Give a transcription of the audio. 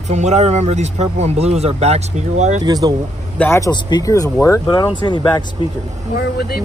From what I remember, these purple and blues are back speaker wires because the actual speakers work, but I don't see any back speakers. Or would they